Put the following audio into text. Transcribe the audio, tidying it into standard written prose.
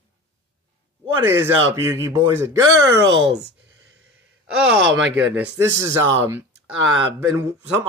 What is up, Yugi boys and girls? Oh my goodness, this is been something.